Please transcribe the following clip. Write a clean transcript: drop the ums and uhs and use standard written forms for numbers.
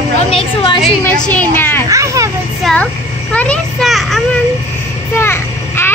What makes a washing machine mad? I have a joke. What is the